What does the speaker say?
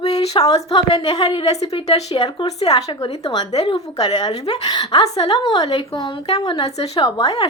সহজভাবে নেহারি রেসিপিটা শেয়ার করছি, আশা করি তোমাদের উপকারে আসবে। আসসালামু আলাইকুম, কেমন আছে সবাই?